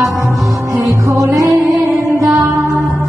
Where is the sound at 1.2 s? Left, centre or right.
Right.